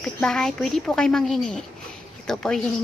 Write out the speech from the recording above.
Kapitbahay, pwede po kayo manghingi. Ito po yung hiningi.